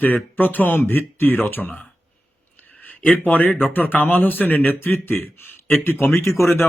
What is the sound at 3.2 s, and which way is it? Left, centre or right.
Speech, left.